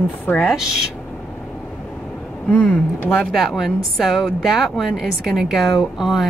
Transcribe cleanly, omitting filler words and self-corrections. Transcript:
Fresh. Love that one. So that one is going to go on.